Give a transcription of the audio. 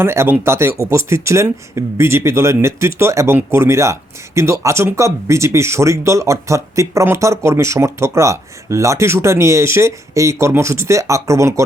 এবং তাতে উপস্থিত ছিলেন বিজেপি দলের নেতৃত্ব এবং কর্মীরা। কিন্তু আচমকা বিজেপির শরিক দল অর্থাৎ তিপ্রামথার কর্মী সমর্থকরা লাঠিসোঁটা নিয়ে এসে এই কর্মসূচিতে আক্রমণ করে।